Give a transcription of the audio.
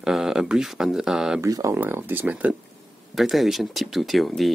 A brief outline of this method. Vector addition tip to tail. The